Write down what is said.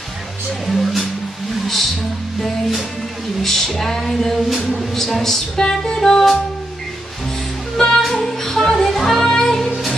Sunday shadows, I spend it all, my heart and I.